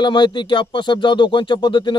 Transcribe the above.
माहिती की आप्पासाहेब जाधव कोणत्या पद्धतीनं.